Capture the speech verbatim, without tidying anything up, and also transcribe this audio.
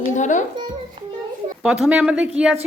তুমি ধরো। প্রথমে আমাদের কি আছে?